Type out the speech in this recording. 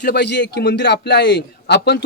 पाहिजे की मंदिर आपलं आहे. आपण.